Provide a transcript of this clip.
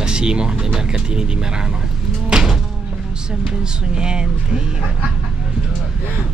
Simo dei mercatini di Merano. No, non penso niente io.